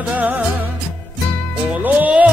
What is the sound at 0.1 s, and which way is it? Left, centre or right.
Music, right.